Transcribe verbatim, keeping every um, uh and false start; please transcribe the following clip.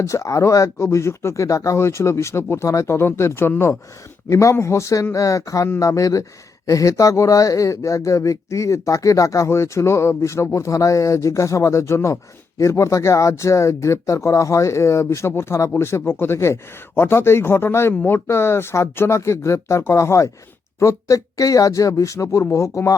আজ আরও এক অভিযুক্তকে ডাকা হয়েছিল বিষ্ণুপুর থানায় তদন্তের জন্য। ইমাম হোসেন আহ, খান নামের হেতাগোড়ায় এক ব্যক্তি, তাকে ডাকা হয়েছিল বিষ্ণুপুর থানায় আহ, জিজ্ঞাসাবাদের জন্য। এরপর তাকে আজ আহ, গ্রেপ্তার করা হয় আহ, বিষ্ণুপুর থানা পুলিশের পক্ষ থেকে। অর্থাৎ এই ঘটনায় মোট আহ, সাতজনাকে গ্রেপ্তার করা হয়। প্রত্যেককেই আজ বিষ্ণুপুর মহকুমা।